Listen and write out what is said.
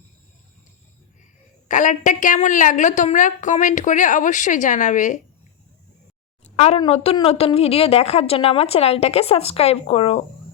কালারটা কেমন লাগলো তোমরা কমেন্ট করে অবশ্যই জানাবে। আরও নতুন নতুন ভিডিও দেখার জন্য আমার চ্যানেলটাকে সাবস্ক্রাইব করো।